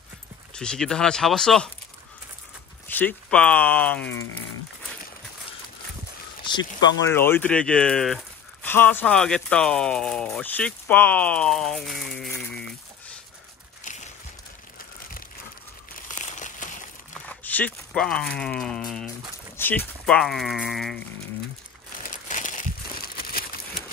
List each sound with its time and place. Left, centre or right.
0.6 s speech: centre
2.9 s speech: centre
6.4 s speech: centre
13.8 s a sound: left
16.1 s crumpling: left
17.3 s speech: centre
22.0 s crumpling: left
23.1 s a sound: left